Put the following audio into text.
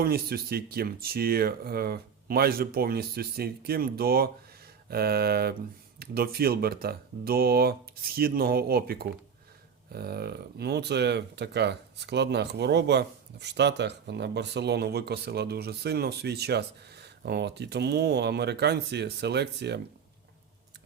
Повністю стійким чи майже повністю стійким до Філберта, до східного опіку. Ну, це така складна хвороба в Штатах. Вона Барселону викосила дуже сильно в свій час. От, і тому американці, селекція.